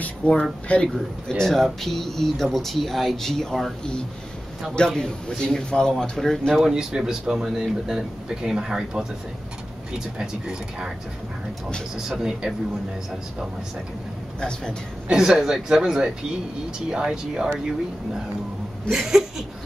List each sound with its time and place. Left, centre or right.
0.0 s speech: left
1.3 s speech: centre
4.7 s a man's voice: centre
6.6 s speech: centre
12.2 s speech: centre
14.4 s a man's voice: centre
15.0 s speech: centre
18.9 s speech: centre